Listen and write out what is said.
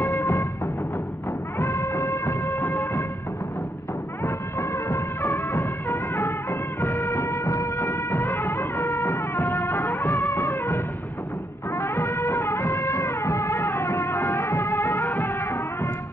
(no speech)